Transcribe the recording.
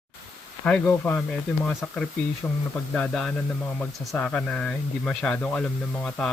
Hi GoFam, ito yung mga sakripisyong napagdadaanan ng mga magsasaka na hindi masyadong alam ng mga tao.